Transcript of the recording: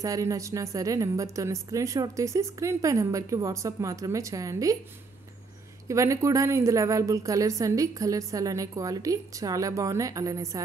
శారీ నచ్చినా సరే నెంబర్తో స్క్రీన్ షాట్ తీసి స్క్రీన్ పై నెంబర్కి వాట్సాప్ మాత్రమే చేయండి. ఇవన్నీ కూడా ఇందులో అవైలబుల్ కలర్స్ అండి. కలర్స్ అలానే క్వాలిటీ చాలా బాగున్నాయి. అలానే.